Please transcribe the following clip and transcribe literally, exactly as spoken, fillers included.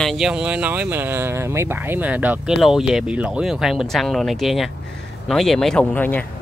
Chứ không có nói mà mấy bãi mà đợt cái lô về bị lỗi khoan bình xăng rồi này kia nha. Nói về mấy thùng thôi nha.